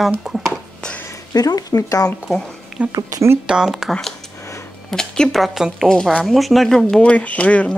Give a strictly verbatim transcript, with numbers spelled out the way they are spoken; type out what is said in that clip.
Берем сметанку. У меня тут сметанка двадцатипроцентовая, можно любой жирной.